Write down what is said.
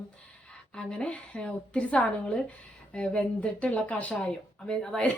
അങ്ങനെ ഒത്തിരി സാധനങ്ങൾ വെന്തിട്ടുള്ള കഷായം, അതായത്.